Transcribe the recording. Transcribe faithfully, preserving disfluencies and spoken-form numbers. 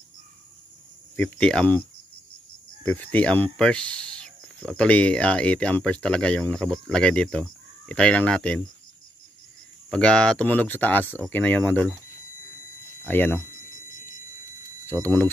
fifty amp fifty amperes. Actually, uh, eighty amperes talaga yung nakalagay dito. I-try lang natin. Pag uh, tumunog sa taas, okay na yun mga idol. Ayan o. So tumunog.